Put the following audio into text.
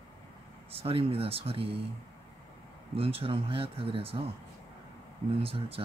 설입니다. 설이 눈처럼 하얗다 그래서 눈설자.